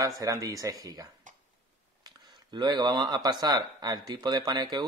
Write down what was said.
Serán 16 GB. Luego vamos a pasar al tipo de panel que